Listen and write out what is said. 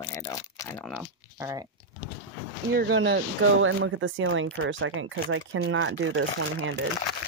I don't know. All right. You're gonna go and look at the ceiling for a second because I cannot do this one-handed.